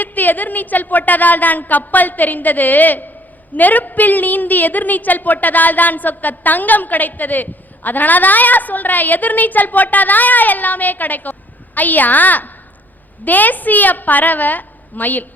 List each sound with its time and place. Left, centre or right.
0.0 s a woman's voice: left